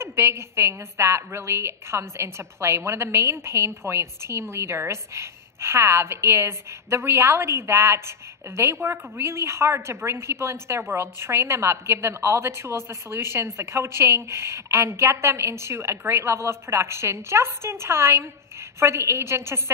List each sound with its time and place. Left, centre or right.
0.0 s a woman's voice: right